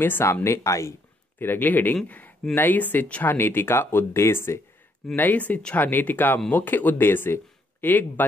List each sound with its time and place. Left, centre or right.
0.0 s speech: left
1.4 s speech: left
5.1 s speech: left